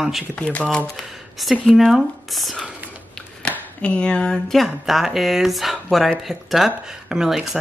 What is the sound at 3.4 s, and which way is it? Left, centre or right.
Speech, left.